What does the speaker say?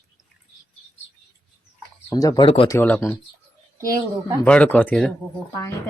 સમજો, ભડકો થયો ઓલા પણ. કેવડું કા? ભડકો થયો છે. ઓહો, પાણી.